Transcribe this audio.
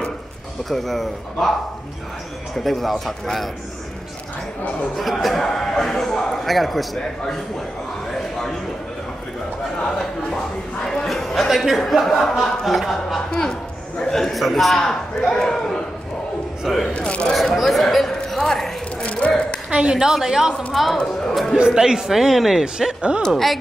Because they was all talking loud. I got a question. I think you're. So listen. So And you know they all some hoes. You stay saying that. Shut up. Hey.